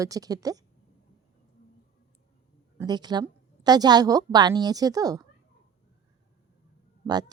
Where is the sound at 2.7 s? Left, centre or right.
Centre.